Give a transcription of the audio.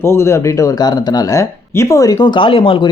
போகுது அப்படின்ற ஒரு காரணத்தினால இப்போ வரைக்கும் காளியம்மாள்.